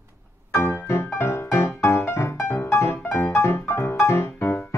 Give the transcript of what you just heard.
(no speech)